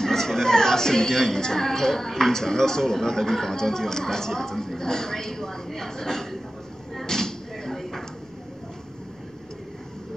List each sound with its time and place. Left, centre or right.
0.0 s speech: centre
6.9 s thump: centre